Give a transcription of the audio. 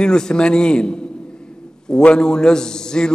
82: وننزل.